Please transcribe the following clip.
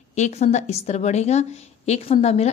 एक फंदा इस तरफ बढ़ेगा, एक फंदा मेरा।